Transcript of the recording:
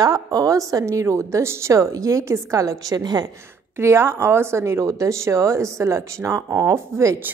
असन्निरोधश्च ये किसका लक्षण है? क्रिया असन्निरोधश्च is the lakshana of which?